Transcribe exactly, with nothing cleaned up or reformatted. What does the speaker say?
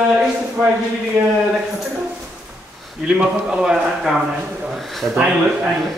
Eerst even waar jullie uh, lekker gaan tukken. Jullie mogen ook allebei een eigen kamer nemen. Eindelijk, eindelijk.